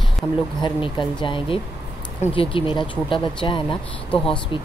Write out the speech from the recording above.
हम लोग घर निकल जाएंगे, क्योंकि मेरा छोटा बच्चा है ना, तो हॉस्पिटल।